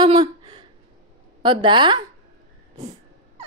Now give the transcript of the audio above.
వద్దా?